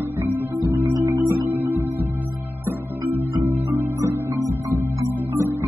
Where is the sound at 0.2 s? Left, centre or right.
Right.